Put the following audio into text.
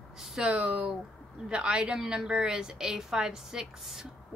So the item number is A56.